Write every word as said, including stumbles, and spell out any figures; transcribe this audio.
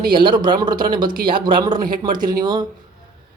ಎಲ್ಲರೂ ಬ್ರಾಹ್ಮಣರ ಹತ್ರನೇ ಬದುಕಿ. ಯಾಕೆ ಬ್ರಾಹ್ಮಣರನ್ನ ಹೇಟ್ ಮಾಡ್ತೀರಿ ನೀವು?